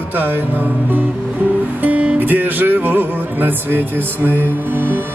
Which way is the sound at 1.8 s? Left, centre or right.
Right.